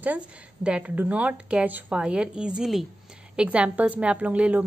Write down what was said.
That do not catch fire easily. Examples में आप लोग ले लो।